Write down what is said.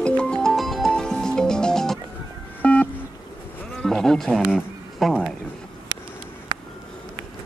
Level 10, 5.